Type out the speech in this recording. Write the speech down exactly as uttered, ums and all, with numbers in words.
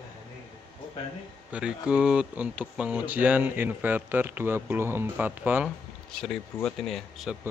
Berikut untuk pengujian inverter dua puluh empat volt seribu watt ini ya.